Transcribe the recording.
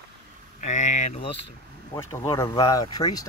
And washed a lot of tree stuff.